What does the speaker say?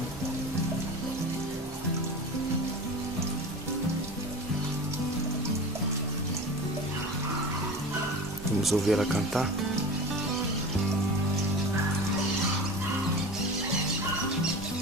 Vamos ouvir ela cantar?